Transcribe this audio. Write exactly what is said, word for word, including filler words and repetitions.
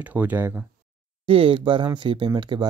हो जाएगा। ये एक बार हम फ़ी पेमेंट के बारे।